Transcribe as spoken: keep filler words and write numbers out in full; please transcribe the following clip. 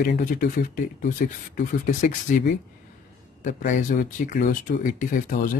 Variant ହେଉଛି two fifty two six two fifty six GB ତା price ହେଉଛି close to eighty five thousand.